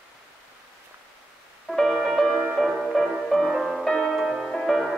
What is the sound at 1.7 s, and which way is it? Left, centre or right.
Music, centre.